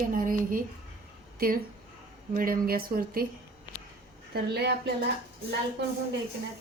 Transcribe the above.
घेणार आहे ही तीळ मिडियम गॅसवरती. तर लय आपल्याला लाल पण होऊन द्यायचे नाही.